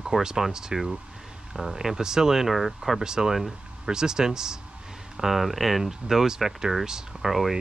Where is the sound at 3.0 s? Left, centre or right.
Centre.